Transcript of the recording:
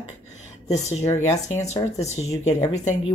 This is your yes answer. This is you get everything you